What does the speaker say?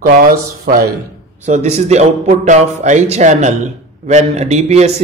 Cos phi. So this is the output of I channel when DBS.